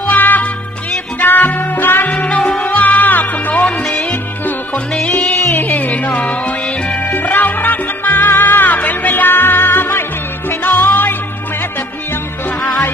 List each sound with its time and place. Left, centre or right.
0.0 s music: left
2.1 s music: left
5.0 s music: left